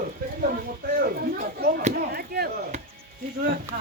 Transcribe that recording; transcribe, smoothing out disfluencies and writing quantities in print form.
Peb tuaj mus ua teb.